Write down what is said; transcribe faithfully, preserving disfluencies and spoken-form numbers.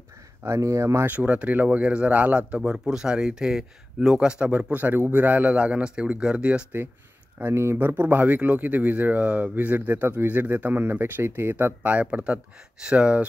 आणि महाशिवरात्रीला वगैरे जर आलात तर भरपूर सारे इथे लोक असतात, भरपूर सारे उभी राहायला जागा नसते, एवढी गर्दी असते. आणि भरपूर भाविक लोक इथे विजि व्हिजिट देतात. व्हिजिट देतात म्हणण्यापेक्षा इथे येतात, पाया पडतात. श.